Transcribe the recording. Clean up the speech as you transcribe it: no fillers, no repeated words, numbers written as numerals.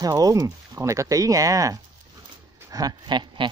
Thấy không? Con này có ký nha.